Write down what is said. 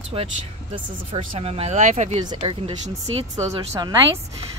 Which this is the first time in my life I've used air-conditioned seats. Those are so nice.